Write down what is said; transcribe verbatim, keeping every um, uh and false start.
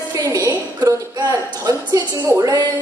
스트리밍, 그러니까 전체 중국 온라인.